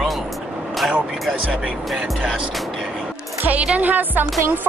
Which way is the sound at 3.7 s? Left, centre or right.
Right.